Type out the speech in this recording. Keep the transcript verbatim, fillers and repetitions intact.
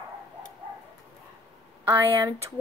I am